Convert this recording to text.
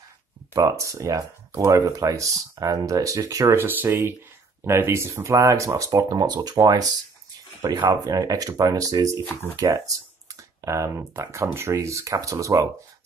But yeah, all over the place. And it's just curious to see, you know, these different flags. You might have spotted them once or twice, but you have, you know, extra bonuses if you can get that country's capital as well.